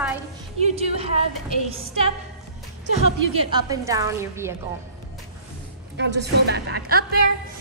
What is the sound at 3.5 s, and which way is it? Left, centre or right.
A woman's voice, centre.